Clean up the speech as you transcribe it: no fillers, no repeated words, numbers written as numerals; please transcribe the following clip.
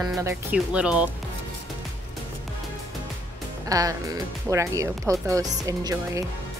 Another cute little, what are you? Pothos Enjoy.